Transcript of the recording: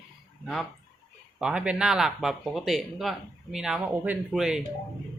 นะครับ ต่อให้เป็นหน้าหลักแบบปกติมันก็มีนามว่า Open Play.